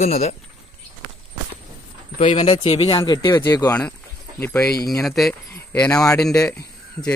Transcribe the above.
ഇപ്പോൾ ഇവന്റെ ചെവി ഞാൻ കെട്ടി വെച്ചേക്കുവാണ്. ഇപ്പോൾ ഇങ്ങനത്തെ ഏനമാടിന്റെ ചെവി.